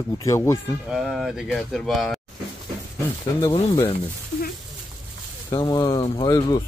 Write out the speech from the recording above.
Kutuya koysun. Hadi getir bana. Hı, sen de bunu mu beğendin? Tamam, hayırlı olsun.